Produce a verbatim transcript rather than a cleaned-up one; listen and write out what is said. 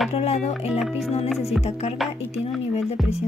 Otro lado, el lápiz no necesita carga y tiene un nivel de presión.